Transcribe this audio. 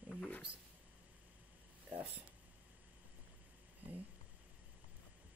Use F. Okay.